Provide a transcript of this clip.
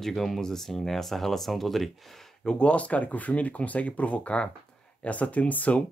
Digamos assim, né? Essa relação toda ali. Eu gosto, cara, que o filme ele consegue provocar essa tensão.